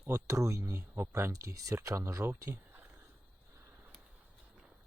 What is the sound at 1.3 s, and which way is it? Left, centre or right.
Speech, right.